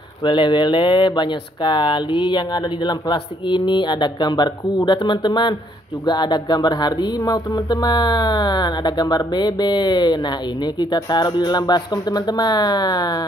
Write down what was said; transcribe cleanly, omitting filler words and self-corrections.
Wele-wele, banyak sekali yang ada di dalam plastik ini. Ada gambar kuda teman-teman, juga ada gambar harimau teman-teman, ada gambar bebek. Nah, ini kita taruh di dalam baskom teman-teman.